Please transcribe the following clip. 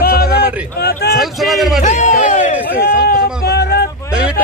ಸಮಾಧಾನ ಮಾಡ್ರಿ, ಸ್ವಲ್ಪ ಸಮಾಧಾನ ಮಾಡ್ರಿ, ಕೆಳಗಡೆ ಇಳಿಸ್ತೀವಿ, ಸ್ವಲ್ಪ ಸಮಾಧಾನ ದಯವಿಟ್ಟು.